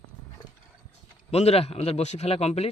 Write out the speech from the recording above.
বন্ধুরা, আমাদের বসি ফেলা কমপ্লিট।